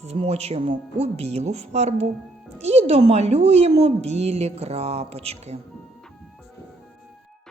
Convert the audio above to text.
Змочуємо у білу фарбу і домалюємо білі крапочки.